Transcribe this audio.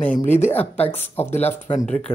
namely the apex of the left ventricle.